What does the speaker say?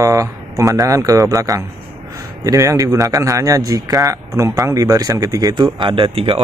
Pemandangan ke belakang. Jadi memang digunakan hanya jika penumpang di barisan ketiga itu ada 3 orang.